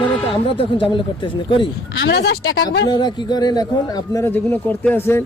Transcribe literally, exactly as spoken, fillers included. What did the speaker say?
আমরা তো এখন ঝামেলা করতে আসি না, করি। আমরা জাস্ট এক একবার। আপনারা কি করেন এখন, আপনারা যেগুলো করতে আছেন।